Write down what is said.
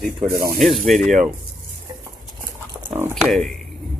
He put it on his video. Okay.